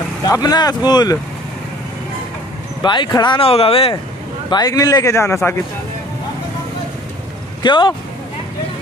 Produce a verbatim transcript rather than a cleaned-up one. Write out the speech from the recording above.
अपना school. Bike खड़ाना होगा वे, bike नहीं लेके जाना साकिब। क्यों?